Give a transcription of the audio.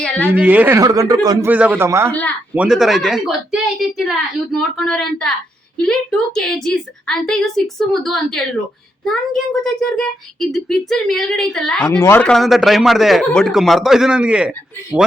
ನೀನ್ ಏನೇ ನೋಡ್ಕೊಂಡ್ರು ಕನ್ಫ್ಯೂಸ್ ಆಗುತ್ತಮ್ಮ. ಇಲ್ಲ. ಒಂದೇ ತರ ಐತೆ. ನನ್ಗ್ ಗೊತ್ತೇ ಐತಿತ್ತಿಲ್ಲ ಇವ್ರು ನೋಡ್ಕೊಂಡವ್ರೆ ಅಂತ. ಇಲ್ಲಿ 2 kgs ಅಂತ, ಇದು 6 ಮುದ್ದು ಅಂತ ಹೇಳಿದ್ರು. ನನ್ಗೆ ಹೆಂಗ್ ಗೊತ್ತಾಯ್ತು ಅವ್ರಿಗೆ? ಇದು ಪಿಕ್ಚರ್ ಮೇಲ್ಗಡೆ ಐತಲ್ಲ. ಹಂಗ್ ನೋಡ್ಕೊಳ್ಳೋಣ ಟ್ರೈ ಮಾಡ್ದೆ, ಬಟ್ ಮರ್ತೋಯ್ತು ನನ್ಗೆ.